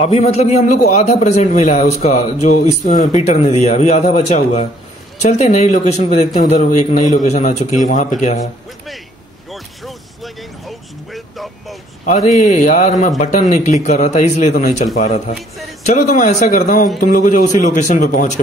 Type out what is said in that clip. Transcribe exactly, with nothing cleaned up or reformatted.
अभी मतलब ये हम लोग को आधा प्रेजेंट मिला है उसका जो इस पीटर ने दिया, अभी आधा बचा हुआ है। चलते हैं नई लोकेशन पे देखते हैं, उधर एक नई लोकेशन आ चुकी है, वहां पे क्या है। अरे यार मैं बटन नहीं क्लिक कर रहा था इसलिए तो नहीं चल पा रहा था। चलो तो मैं ऐसा करता हूँ, तुम लोगों को जो उसी लोकेशन पे पहुंच के।